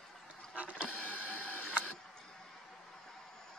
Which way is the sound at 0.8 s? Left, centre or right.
Left.